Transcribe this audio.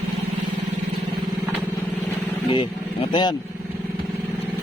Sige, angat na yan.